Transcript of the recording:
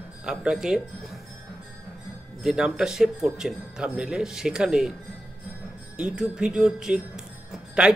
আপনাকে যে নামটা সেভ করছেন থাম্বনেলে, সেখানে ইউটিউব ভিডিওর যে টাইটেল।